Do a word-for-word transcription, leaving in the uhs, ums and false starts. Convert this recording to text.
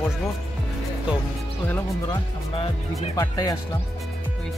বসবো। তো তো হ্যালো বন্ধুরা, আমরা দিঘির পাড়টাই আসলাম। তো।